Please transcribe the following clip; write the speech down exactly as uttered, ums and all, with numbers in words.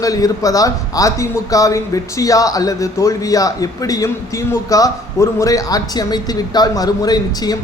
இருப்பதால் அதிமுகவின் வெற்றியா அல்லது தோல்வியா? எப்படியும் திமுக ஒரு முறை ஆட்சி அமைத்து விட்டால் மறுமுறை நிச்சயம்.